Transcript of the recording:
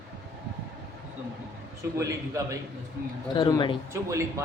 શું બોલી જુગાભાઈ? ખરું મળી. શું બોલી?